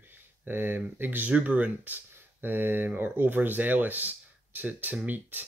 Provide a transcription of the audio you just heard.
exuberant or overzealous to meet.